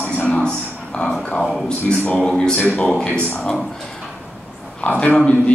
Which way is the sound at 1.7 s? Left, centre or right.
Left.